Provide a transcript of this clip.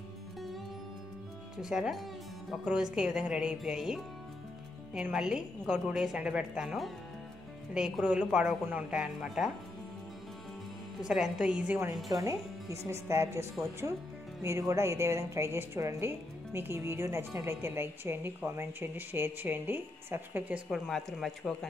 చూసారా, ఒక రోజుకే ఈ విధంగా రెడీ అయిపోయాయి. నేను మళ్ళీ ఇంకో 2 డేస్ ఎండబెడతాను, అంటే ఎక్కువ రోజులు పాడవకుండా ఉంటాయన్నమాట. చూసారా, ఎంతో ఈజీగా మన ఇంట్లోనే కిస్మిస్ తయారు చేసుకోవచ్చు. మీరు కూడా ఇదే విధంగా ట్రై చేసి చూడండి. మీకు ఈ వీడియో నచ్చినట్లయితే లైక్ చేయండి, కామెంట్ చేయండి, షేర్ చేయండి. సబ్స్క్రైబ్ చేసుకోవడం మాత్రం మర్చిపోకండి.